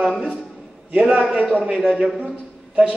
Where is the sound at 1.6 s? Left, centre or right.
Centre.